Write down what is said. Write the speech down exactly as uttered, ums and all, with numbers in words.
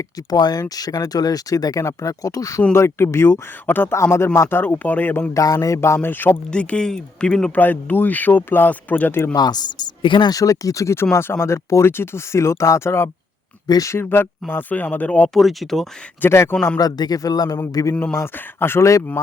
একটি পয়েন্ট, সেখানে চলে এসেছি। দেখেন আপনারা কত সুন্দর একটি ভিউ, অর্থাৎ আমাদের মাথার উপরে এবং ডানে বামে সব দিকেই বিভিন্ন প্রায় দুইশো প্লাস প্রজাতির মাছ। এখানে আসলে কিছু কিছু মাছ আমাদের পরিচিত ছিল, তাছাড়া বেশিরভাগ মাছই আমাদের অপরিচিত, যেটা এখন আমরা দেখে ফেললাম। এবং বিভিন্ন মাছ আসলে।